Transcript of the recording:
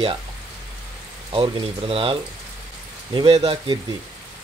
அவருக்கு இன்றைக்கி பிறந்தநாள். நிவேதா கீர்த்தி.